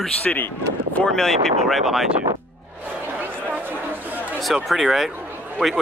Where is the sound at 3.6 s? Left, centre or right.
Right.